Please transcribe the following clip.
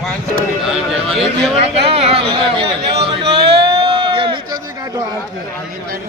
નીચેથી કાઢો.